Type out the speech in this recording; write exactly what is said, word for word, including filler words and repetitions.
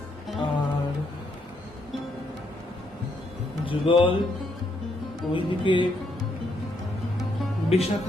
আর যুগল, ওইদিকে বিশাখা।